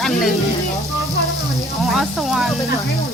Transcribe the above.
อันหนึ่ง อ๋อ ส่วน